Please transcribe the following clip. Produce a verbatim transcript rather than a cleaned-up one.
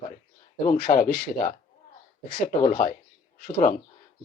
পারে এবং সারা বিশ্বে তা অ্যাকসেপ্টেবল হয়। সুতরাং।